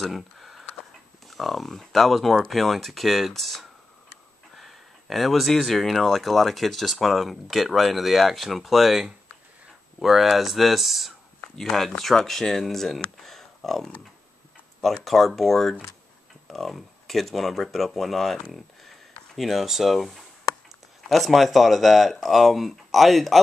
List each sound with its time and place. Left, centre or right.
0.0 s speech: centre
13.2 s a sound: centre
14.8 s speech: centre